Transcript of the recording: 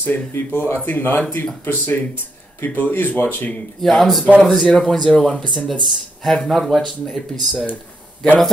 People. I think 90% people is watching. Yeah, I'm part of the 0.01% that's have not watched an episode. Game of